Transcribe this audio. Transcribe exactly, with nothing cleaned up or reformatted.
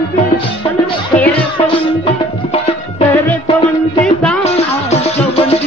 هل ري خير پوندي، خير پوندي ساڻ آئون چوندي.